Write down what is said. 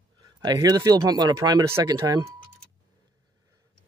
I hear the fuel pump. I'm going to prime it a second time.